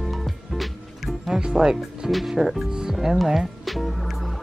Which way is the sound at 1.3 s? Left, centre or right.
Right.